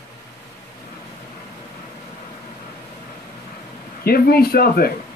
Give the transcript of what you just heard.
Give me something.